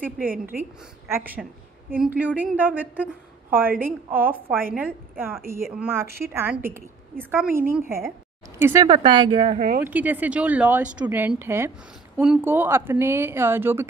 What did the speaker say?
Disciplinary action including the withholding of final marksheet and degree. इसका meaning है, इसमें बताया गया है कि जैसे जो लॉ स्टूडेंट हैं उनको अपने जो भी